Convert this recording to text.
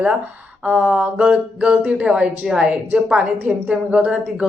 गळती ठेवायची आहे. जे पाणी थेंब थेंब गळतं ना ती.